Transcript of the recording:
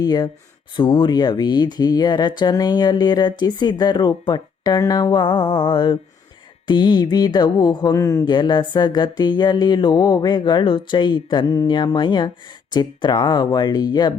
ಸೂರ್ಯ ವೀಧಿಯ ರಚನೆಯಲಿ ರಚಿಸಿದರು ಪಟ್ಟಣವ. ತೀವಿದವು ಹೊಂಗೆಲಸಗತಿಯಲಿ ಲೋವೆಗಳು ಚೈತನ್ಯಮಯ ಚಿತ್ರಾವಳಿಯ.